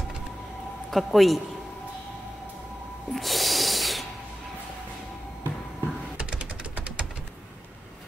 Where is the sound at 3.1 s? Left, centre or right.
Centre.